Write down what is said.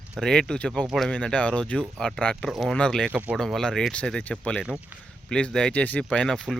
Rate చెప్పకపోవడం ఏంటంటే ఆ రోజు ఆ ట్రాక్టర్ ఓనర్ లేకపోవడం వల్ల రేట్స్ అయితే చెప్పలేను. ప్లీజ్ దయచేసి పైన ఫుల్.